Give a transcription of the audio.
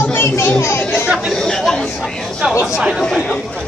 No, I'm fine.